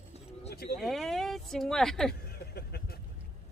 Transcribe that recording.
에이, 정말.